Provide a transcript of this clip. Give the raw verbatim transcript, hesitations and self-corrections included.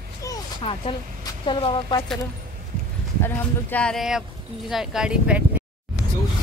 हाँ चलो चलो बाबा के पास चलो। और हम लोग जा रहे हैं अब गाड़ी में बैठने।